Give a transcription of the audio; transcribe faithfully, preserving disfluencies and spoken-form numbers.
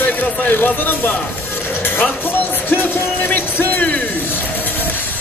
ください。技ナンバーカットマンスクープリミックス。